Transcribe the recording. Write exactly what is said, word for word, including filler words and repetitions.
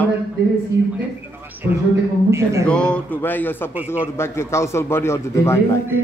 Ahora debes irte, pues yo tengo mucha tarea. Go to where you're supposed to go, to back to your causal body or to divine light. Elévate.